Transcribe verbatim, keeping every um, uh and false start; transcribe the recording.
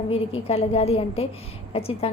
వీరికి కలగాలి అంటే ఖచ్చితంగా.